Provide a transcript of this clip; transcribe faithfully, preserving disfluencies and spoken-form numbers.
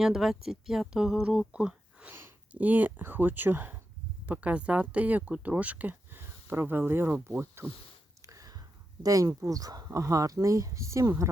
двадцять п'ятого року і хочу показати, яку трошки провели роботу. День був гарний, сім градусів.